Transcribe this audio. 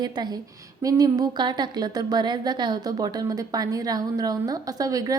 घेत आहे. मी निंबू का टाकलं तर बऱ्याचदा काय होतं, बॉटलमध्ये पाणी राहून राहून असा वेगळा.